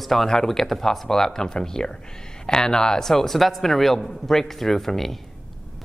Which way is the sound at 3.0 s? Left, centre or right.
Centre.